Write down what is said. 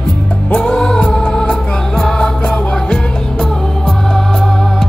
ʻO Kalākaua he inoa.